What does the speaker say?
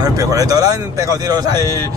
El Picoleto le han pegado tiros ahí.